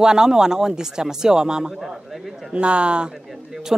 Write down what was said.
Wanaume wana own this chama, sio wamama. Na.